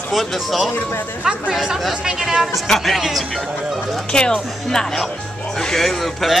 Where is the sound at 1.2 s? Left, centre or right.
Centre.